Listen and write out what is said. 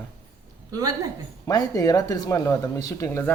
तुला माहित नाही काय? माहिती आहे, रात्रीच म्हणलं होता मी शूटिंगला.